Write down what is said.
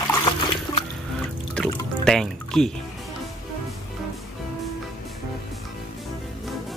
Truk tangki.